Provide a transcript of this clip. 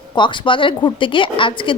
কক্সবাজারে ঘুরতে গিয়ে আজকে।